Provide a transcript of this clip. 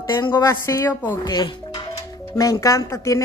Tengo vacío porque me encanta, tiene.